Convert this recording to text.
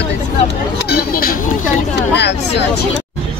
Да, все.